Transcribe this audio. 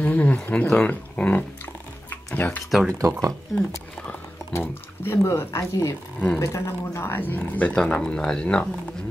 うん、本当にこの焼き鳥とか、もう全部味、ベトナムの味。ベトナムの味な。